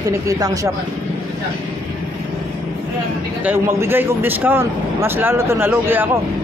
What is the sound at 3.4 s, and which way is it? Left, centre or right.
Speech, centre.